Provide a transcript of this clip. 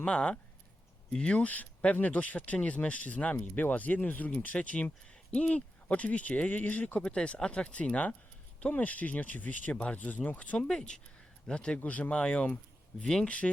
Ma już pewne doświadczenie z mężczyznami. Była z jednym, z drugim, trzecim i oczywiście, jeżeli kobieta jest atrakcyjna, to mężczyźni oczywiście bardzo z nią chcą być, dlatego że mają większy